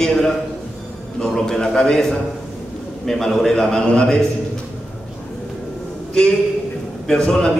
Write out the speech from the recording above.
Piedra, nos rompe la cabeza, me malogré la mano una vez. ¿Qué persona?